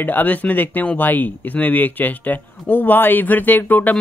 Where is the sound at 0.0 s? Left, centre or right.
Left.